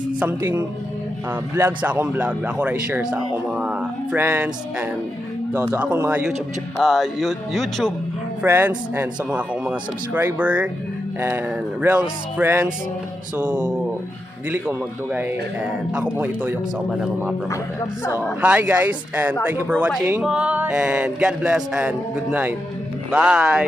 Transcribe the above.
Something vlog sa akong vlog, ako ra i-share sa akong mga friends and so akong mga YouTube friends and sa mga akong mga subscriber and Reels friends. So dili ko magdugay and ako pong ituyok sa uban ng mga promoter. So hi guys, and thank you for watching and God bless and good night. Bye.